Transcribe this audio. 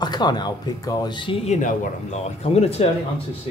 I can't help it, guys. You know what I'm like. I'm going to turn it on to